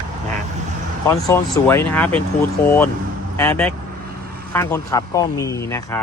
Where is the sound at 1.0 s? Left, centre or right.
Centre.